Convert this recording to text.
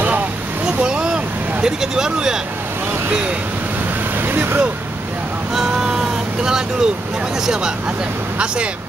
Oh, bolong. Jadi ganti baru ya? Oke. Ini bro, kenalan dulu. Namanya siapa? Asep. Asep.